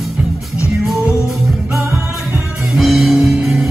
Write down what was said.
記憶ばかり。